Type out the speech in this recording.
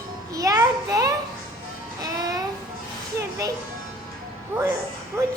Yerde